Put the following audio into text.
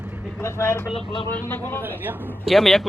કેમ એક?